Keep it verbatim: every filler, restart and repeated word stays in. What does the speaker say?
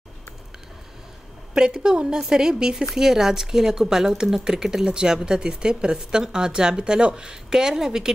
ప్రతిభ ఉన్నా సరే బీసీసీఐ రాజకీయాలకు బలవుతున్న క్రికెటర్ల జాబితా తీస్తే ప్రస్తుతం ఆ జాబితాలో కేరళ వికెట్.